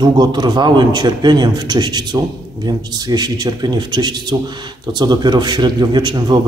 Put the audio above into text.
Długotrwałym cierpieniem w czyśćcu, więc jeśli cierpienie w czyśćcu, to co dopiero w średniowiecznym wyobrażeniu.